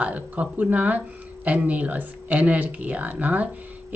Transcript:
Kapunál, ennél az energiánál.